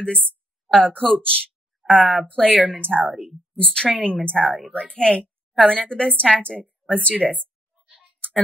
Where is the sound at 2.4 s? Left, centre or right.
Centre.